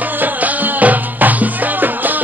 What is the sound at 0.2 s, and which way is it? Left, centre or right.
Music, right.